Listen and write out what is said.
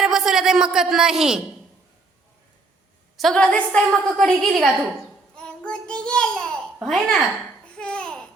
बसवल्या ते मकत नाही, सगळं दिसतंय. मग कढी गेली का तू? होय ना.